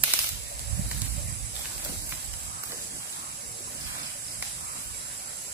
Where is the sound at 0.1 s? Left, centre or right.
Centre.